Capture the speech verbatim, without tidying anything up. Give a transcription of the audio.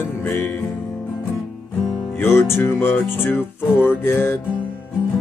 Me. You're too much to forget.